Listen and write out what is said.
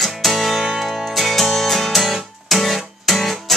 (no speech)